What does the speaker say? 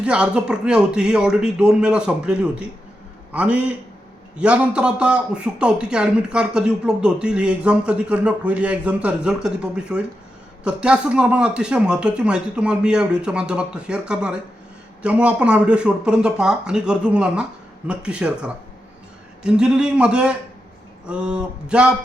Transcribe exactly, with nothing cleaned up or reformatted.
जी अर्ज प्रक्रिया होती ही ऑलरेडी दोन मेला संपलेली होती आणि यानंतर आता उत्सुकता होती की ॲडमिट कार्ड कधी उपलब्ध होतील, ही एक्झाम कधी कंडक्ट होईल, या एक्झामचा रिझल्ट कधी पब्लिश होईल. तर त्या संदर्भात अतिशय महत्त्वाची माहिती तुम्हाला मी या व्हिडिओच्या माध्यमातून शेअर करणार आहे. त्यामुळे आपण हा व्हिडिओ शेवटपर्यंत पहा आणि गरजू मुलांना नक्की शेअर करा. इंजिनिअरिंगमध्ये अं, ज्या.